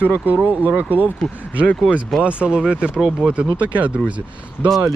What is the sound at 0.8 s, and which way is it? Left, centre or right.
Speech, right.